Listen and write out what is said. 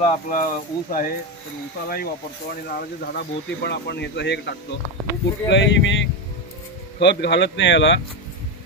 आपला ऊस आहे तर ऊसालाही वापरतो आणि नारळाच्या झाडाभोवती पण आपण ह्याचं हे टाकतो. कुठलंही मी खत घालत नाही याला.